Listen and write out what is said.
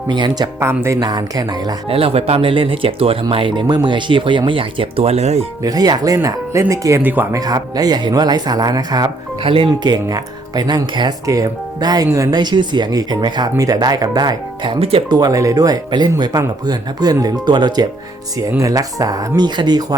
ไม่งั้นจะปล้ำได้นานแค่ไหนล่ะ แล้วเราไปปล้ำเล่นๆให้เจ็บตัวทำไมในเมื่อมืออาชีพเขายังไม่อยากเจ็บตัวเลยหรือถ้าอยากเล่นอ่ะเล่นในเกมดีกว่าไหมครับ และอย่าเห็นว่าไร้สาระนะครับ ถ้าเล่นเก่งอ่ะไปนั่ง cast เกม ได้เงินได้ชื่อเสียงอีกเห็นไหมครับ มีแต่ได้กับได้ แถมไม่เจ็บตัวอะไรเลยด้วย ไปเล่นมวยปล้ำกับเพื่อน ถ้าเพื่อนหรือตัวเราเจ็บ เสียเงินรักษา มีคดีความ